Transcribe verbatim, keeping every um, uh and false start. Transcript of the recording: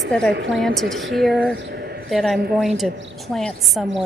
That I planted here that I'm going to plant somewhere.